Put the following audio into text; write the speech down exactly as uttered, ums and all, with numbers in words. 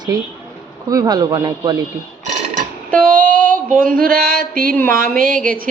খুবই ভালো বানায় কোয়ালিটি। তো বন্ধুরা, তিন মা মেয়ে গেছি।